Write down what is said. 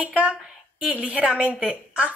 Y ligeramente